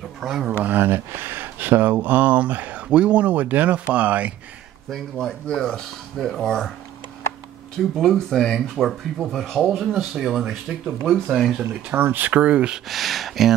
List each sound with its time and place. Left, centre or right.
0.2 s speech: centre
0.7 s speech: right
4.8 s speech: centre
7.9 s speech: centre
11.9 s speech: right
12.8 s speech: centre